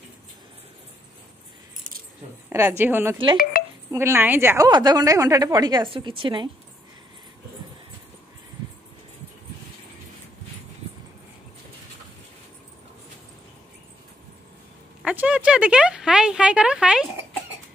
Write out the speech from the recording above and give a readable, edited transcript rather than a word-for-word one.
ରାଜି ହେଉନଥିଲେ। ମୁଁ କହିଲି ନାଇଁ, ଯାଉ ଅଧଘଣ୍ଟା ଘଣ୍ଟାଟେ ପଢ଼ିକି ଆସୁ, କିଛି ନାହିଁ। ଆଚ୍ଛା, ଦେଖିଆ, ହାଇ ହାଇ କର, ହାଇ।